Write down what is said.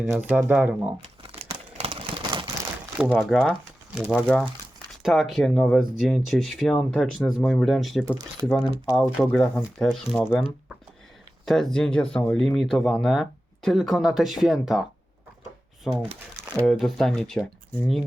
Za darmo. Uwaga, uwaga. Takie nowe zdjęcie świąteczne z moim ręcznie podpisywanym autografem, też nowym. Te zdjęcia są limitowane tylko na te święta. Są, dostaniecie.